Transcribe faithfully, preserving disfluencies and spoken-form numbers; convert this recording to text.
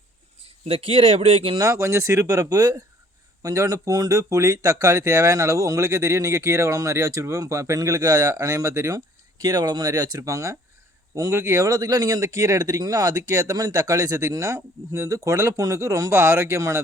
இந்த கீரை எப்படி வைக்கணும்னா கொஞ்சம் சிறுபருப்பு, கொஞ்சோண்டு பூண்டு, புளி, தக்காளி தேவையான அளவு. உங்களுக்கே தெரியும், நீங்கள் கீரை குழம்பு நிறையா வச்சுருப்போம். பெண்களுக்கு அநேகமாக தெரியும், கீரை குழம்பு நிறையா வச்சுருப்பாங்க. உங்களுக்கு எவ்வளோத்துக்குலாம் நீங்கள் இந்த கீரை எடுத்துட்டீங்களோ அதுக்கேற்ற மாதிரி தக்காளி சேர்த்துக்கிட்டிங்கன்னா இது வந்து குடல் புண்ணுக்கு ரொம்ப ஆரோக்கியமானது.